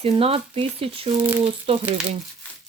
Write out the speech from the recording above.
Ціна 1100 гривень.